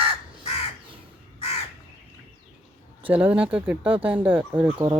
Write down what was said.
ചിലതിനൊക്കെ കിട്ടാത്തതിന്റെ ഒരു കുറവ്.